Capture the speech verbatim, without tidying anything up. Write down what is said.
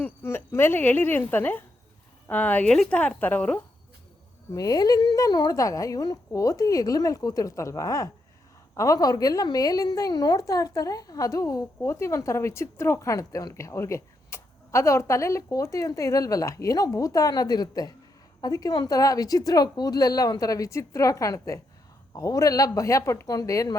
ಮೇಲೆ ಎಳೀರಿ ಅಂತಾನೆ ಎಳಿತಾ ಇರ್ತಾರೆ ಅವರು. ಮೇಲಿಂದ ನೋಡಿದಾಗ ಇವನು ಕೋತಿ ಹೆಗ್ಲ ಮೇಲೆ ಕೂತಿರುತ್ತಲ್ವ, ಅವಾಗ ಅವ್ರಿಗೆಲ್ಲ ಮೇಲಿಂದ ಹಿಂಗೆ ನೋಡ್ತಾ ಇರ್ತಾರೆ. ಅದು ಕೋತಿ ಒಂಥರ ವಿಚಿತ್ರವಾಗಿ ಕಾಣುತ್ತೆ ಅವ್ನಿಗೆ ಅವ್ರಿಗೆ. ಅದು ಅವ್ರ ತಲೆಯಲ್ಲಿ ಕೋತಿ ಅಂತ ಇರಲ್ವಲ್ಲ, ಏನೋ ಭೂತ ಅನ್ನೋದಿರುತ್ತೆ. ಅದಕ್ಕೆ ಒಂಥರ ವಿಚಿತ್ರವಾಗಿ ಕೂದಲೆಲ್ಲ ಒಂಥರ ವಿಚಿತ್ರವಾಗಿ ಕಾಣುತ್ತೆ. ಅವರೆಲ್ಲ ಭಯ ಪಟ್ಕೊಂಡು ಏನು.